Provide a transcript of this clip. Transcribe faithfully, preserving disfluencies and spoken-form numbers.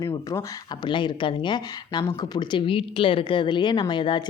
விட்டுருவோம். அப்படிலாம் இருக்காதுங்க. நமக்கு பிடிச்ச வீட்டில் இருக்கிறதுலையே நம்ம ஏதாச்சும்.